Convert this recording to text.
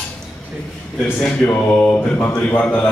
Per esempio, per quanto riguarda la